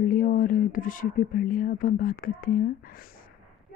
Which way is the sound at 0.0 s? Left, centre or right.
Left.